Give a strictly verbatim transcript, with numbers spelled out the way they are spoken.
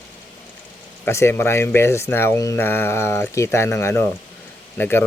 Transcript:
Kasi maraming beses na akong nakita ng ano, nagkaroon.